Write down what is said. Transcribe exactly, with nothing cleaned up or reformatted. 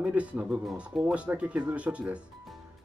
メル質の部分を少しだけ削る処置です。